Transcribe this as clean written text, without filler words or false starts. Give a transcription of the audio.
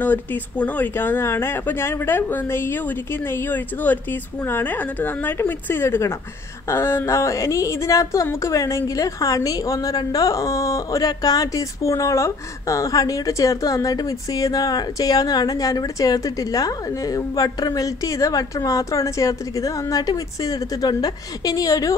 ഒരു ടീസ്പൂണോ ഒഴിക്കാവുന്നതാണ്. അപ്പോൾ ഞാനിവിടെ നെയ്യ് ഉരുക്കി നെയ്യ് ഒഴിച്ചത് 1 ടീസ്പൂണാണ്. എന്നിട്ട് നന്നായിട്ട് മിക്സ് ചെയ്തെടുക്കണം. ഇനി ഇതിനകത്ത് നമുക്ക് വേണമെങ്കിൽ ഹണി ഒന്നോ രണ്ടോ ഒരു കാ ടീസ്പൂണോളം ഹണിയോട് ചേർത്ത് നന്നായിട്ട് മിക്സ് ചെയ്യാവുന്നതാണ്. ഞാനിവിടെ ചേർത്തിട്ടില്ല. ബട്ടർ മെൽറ്റ് ചെയ്ത് ബട്ടർ മാത്രമാണ് ചേർത്തിരിക്കുന്നത്. നന്നായിട്ട് മിക്സ് ചെയ്തെടുത്തിട്ടുണ്ട്. ഇനിയൊരു